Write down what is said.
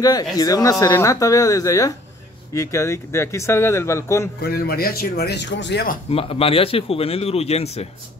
Y de una serenata, vea, desde allá. Y que de aquí salga del balcón. Con el mariachi, ¿cómo se llama? Mariachi Juvenil Grullense.